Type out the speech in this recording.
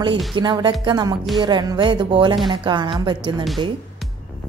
നമ്മൾ ഇരിക്കുന്നവിടെയൊക്കെ നമുക്ക് ഈ റൺവേ ഇതുപോലെ ഇങ്ങനെ കാണാൻ പറ്റുന്നുണ്ട്.